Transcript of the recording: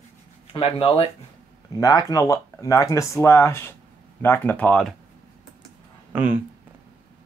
Magnullet. Magna Slash, Magnapod.